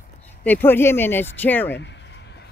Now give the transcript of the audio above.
They put him in as chairman.